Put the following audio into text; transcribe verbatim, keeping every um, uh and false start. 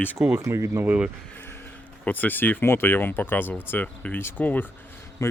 Військових ми відновили. Оце C F Moto я вам показував, це військових. Ми.